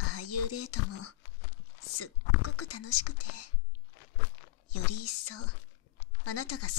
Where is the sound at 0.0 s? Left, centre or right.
Left.